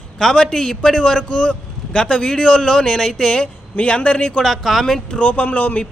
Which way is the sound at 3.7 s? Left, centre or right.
Left.